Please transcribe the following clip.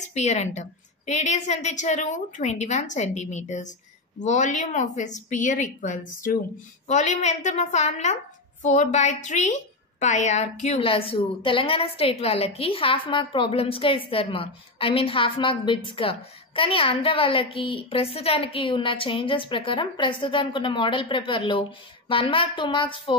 Sphere అంటాం. Radius ఎంత ఇచ్చారు? 21 centimeters. Volume of a sphere equals to, volume ఎంత మా formula? 4/3 pi r cube. Plus Telangana state వాళ్ళకి హాఫ్ మార్క్ ప్రాబ్లమ్స్గా ఇస్తారు మా, I mean half mark బిట్స్గా. కానీ ఆంధ్ర వాళ్ళకి ప్రస్తుతానికి ఉన్న చేంజెస్ ప్రకారం ప్రస్తుతానికి ఉన్న మోడల్ పేపర్లో 1 mark, 2 marks, 4.